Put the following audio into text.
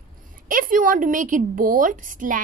If you want to make it bold, slant,